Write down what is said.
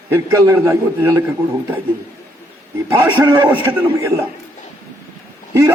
ಹಿರ್ಕಲ್ ನಗರದ 50 ಜನ ಕರ್ಕೊಂಡು ಹೋಗ್ತಾ ಇದ್ದೀನಿ. ಈ ಭಾಷಣಗಳ ಅವಶ್ಯಕತೆ ನಮಗಿಲ್ಲ. ಈ.